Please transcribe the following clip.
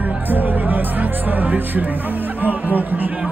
Corner with her cancer, literally heartbroken.